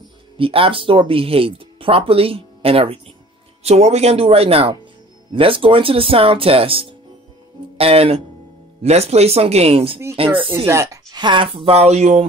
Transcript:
The App Store behaved properly and everything. So what we're going to do right now, let's go into the sound test and let's play some games. And see. Is at half volume.